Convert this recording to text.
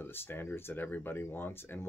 The standards that everybody wants and